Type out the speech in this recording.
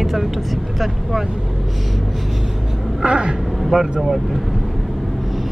Cały czas się pytać ładnie. Bardzo ładnie.